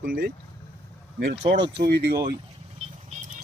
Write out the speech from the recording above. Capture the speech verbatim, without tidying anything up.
ఉంది. మీరు చూడొచ్చు, ఇదిగో.